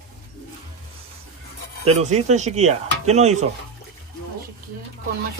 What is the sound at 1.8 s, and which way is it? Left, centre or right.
Speech, right.